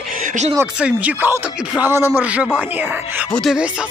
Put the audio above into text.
Жінок своїм дікаутом і право на моржевание. Подивися.